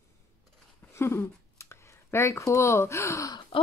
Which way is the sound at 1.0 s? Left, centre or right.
Left.